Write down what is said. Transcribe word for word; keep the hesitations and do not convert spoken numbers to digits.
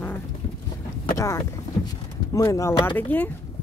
Так, мы на Ладоге.